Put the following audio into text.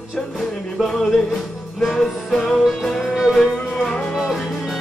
Everybody.